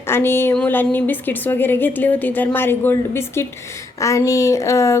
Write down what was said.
आणि मुलांनी बिस्किट्स वगैरे घेतली होती, तर मारीगोल्ड बिस्किट आणि.